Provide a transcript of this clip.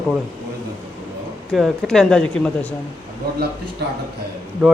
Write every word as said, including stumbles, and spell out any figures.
પટોળું. Original પટોળું. કે- કેટલી અંદાજે કિંમત હશે આની? આ દોઢ લાખથી સ્ટાર્ટઅપ થાય. દોઢ.